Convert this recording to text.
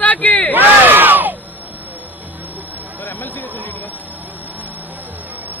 Sir, MLC.